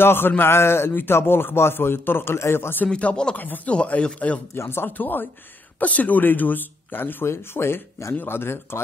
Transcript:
داخل مع ال metabolic pathway، طرق الايض. هسه ال metabolic حفظتوها ايض ايض، يعني صارت هواي، بس الأولى يجوز يعني شوي شوي، يعني راد لها قرايه.